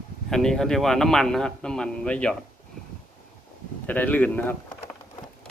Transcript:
อันนี้เขาเรียกว่าน้ำมันนะครับน้ำมันไว้หยอด จะได้ลื่นนะครับ